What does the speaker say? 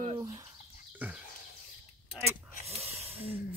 Hey.